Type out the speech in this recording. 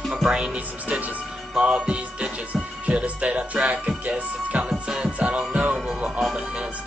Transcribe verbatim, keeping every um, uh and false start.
My brain needs some stitches from all these ditches. Should've stayed on track, I guess it's common sense. I don't know what were all the hints.